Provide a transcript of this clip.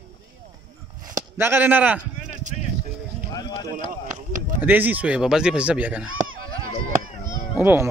دا غره نه را. دې زی سوې بس دې پسې بیا کنه. او.